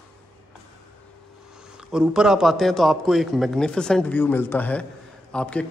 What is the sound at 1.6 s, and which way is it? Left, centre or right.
A man's voice, centre.